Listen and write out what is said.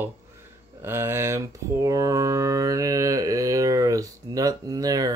I'm pouring it. There's nothing there.